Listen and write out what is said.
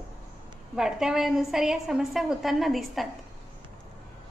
वाढत्या वयानुसार या समस्या होताना दिसतात.